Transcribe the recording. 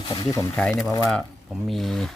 ที่ผมใช้เนี่ยเพราะว่าผมมี